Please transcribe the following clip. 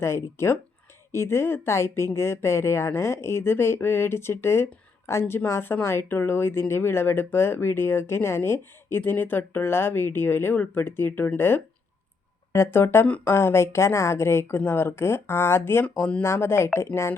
ഇതായിരിക്കും. ഇത് തായ് പിങ്ക് പേരയാണ്. ഇത് മേടിച്ചിട്ട് 5 മാസമായിട്ടുള്ളൂ. ഇതിന്റെ വിളവെടുപ്പ് വീഡിയോ ഒക്കെ ഞാൻ ഇതിന് തൊട്ടുള്ള വീഡിയോയിൽ ഉൾപ്പെടുത്തിയിട്ടുണ്ട്. പഴത്തോട്ടം വയ്ക്കാൻ ആഗ്രഹിക്കുന്നവർക്ക് ആദ്യം ഒന്നാമതായിട്ട് ഞാൻ